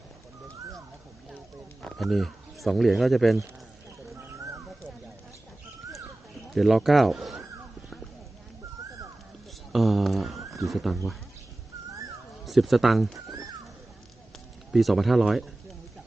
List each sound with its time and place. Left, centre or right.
2.0 s speech: centre
6.5 s speech: centre
9.7 s a sound: centre
10.5 s speech: centre
12.5 s speech: centre
13.1 s music: right
14.7 s speech: centre